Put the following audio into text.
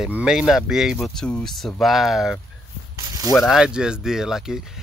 It may not be able to survive what I just did. Like